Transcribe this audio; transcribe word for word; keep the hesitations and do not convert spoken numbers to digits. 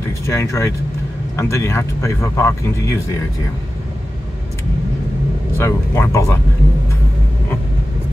Exchange rate, and then you have to pay for parking to use the A T M. So why bother?